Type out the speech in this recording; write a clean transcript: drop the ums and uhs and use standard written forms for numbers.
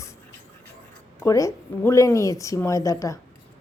করে গুলে নিয়েছি ময়দাটা।